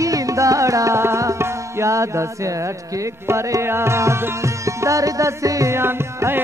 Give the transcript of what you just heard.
داڑا یاد اسے it cake فریاد، درد اسے آن۔